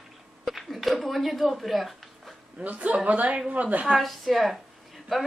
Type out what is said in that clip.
To było niedobre. No co, woda jak woda. Patrzcie.